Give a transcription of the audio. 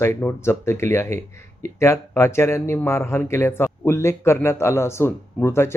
Note जप्त केली आहे. त्यात प्राचार्यांनी मारहाण केल्याचा उल्लेख करण्यात आला असून मृताच्या.